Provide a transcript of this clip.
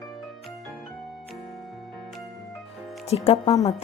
ಚಿಕ್ಕಪ್ಪ ಮತ್ತು.